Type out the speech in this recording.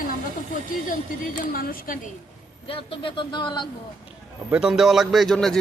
আমরা তো 25 জন 30 জন মানুষ কাটি, তো বেতন দেওয়া লাগবো। বেতন দেওয়া লাগবে, এই জন্য।